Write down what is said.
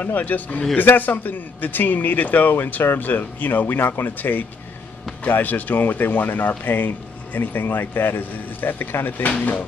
No, just is that something the team needed, though, in terms of, you know, we're not going to take guys just doing what they want in our paint, anything like that? Is that the kind of thing, you know?